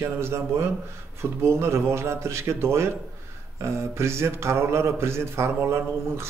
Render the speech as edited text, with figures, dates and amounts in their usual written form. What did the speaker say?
Ganimizdan buyon futbolni rivojlantirishga doir prezident qarorlari va prezident farmonlarini umumiy.